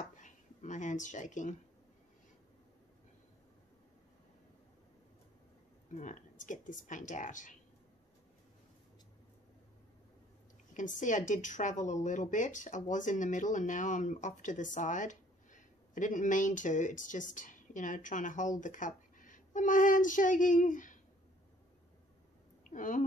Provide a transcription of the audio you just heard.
My hand's shaking. All right, let's get this paint out. You can see I did travel a little bit. I was in the middle and now I'm off to the side. I didn't mean to. It's just, you know, trying to hold the cup. And my hand's shaking. Oh.